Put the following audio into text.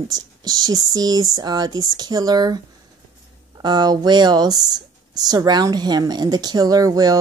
She sees these killer whales surround him, and the killer whale